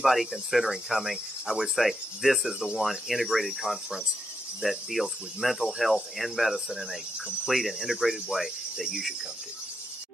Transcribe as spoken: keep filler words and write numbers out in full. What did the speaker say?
Anybody considering coming, I would say this is the one integrated conference that deals with mental health and medicine in a complete and integrated way that you should come to.